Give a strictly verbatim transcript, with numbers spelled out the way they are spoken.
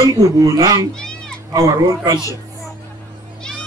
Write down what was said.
Ku bu lang our own culture.